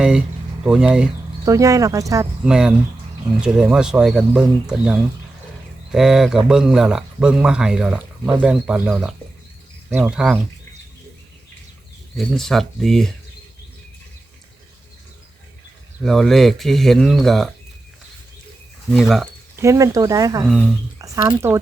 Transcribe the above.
ตัวใหญ่ ตัวใหญ่เหรอคะชัด แมนจะได้มาซอยกันเบิ่งกันหยัง แต่ก็เบิ่งแล้วล่ะ เบิ่งมาให้แล้วล่ะ มาแบ่งปันแล้วล่ะ แนวทาง เห็นสัตว์ดี แล้วเลขที่เห็นก็นี่ล่ะ เห็นเป็นตัวได้ค่ะ อืม สามตัว